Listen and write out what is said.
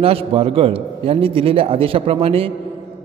अविनाश बारगळ यांनी दिलेल्या आदेशाप्रमाणे.